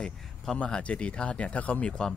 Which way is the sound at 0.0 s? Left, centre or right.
Centre.